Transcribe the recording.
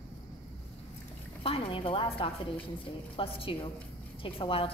Finally, the last oxidation state, +2, takes a while.